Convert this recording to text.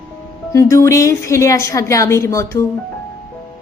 দূরে ফেলে আসা গ্রামের মতো।